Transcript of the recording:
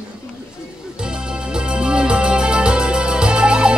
(no speech)